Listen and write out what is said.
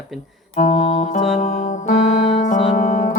เป็นมีซอนลาซอน